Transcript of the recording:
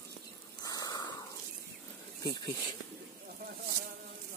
Phik, phik.